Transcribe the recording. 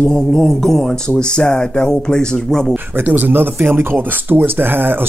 Long, long gone. So it's sad. That whole place is rubble. Right, there was another family called the Stewarts that had a